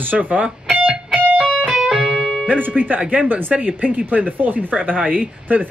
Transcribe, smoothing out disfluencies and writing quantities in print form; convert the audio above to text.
So far. Then let's repeat that again, but instead of your pinky playing the 14th fret of the high E, play the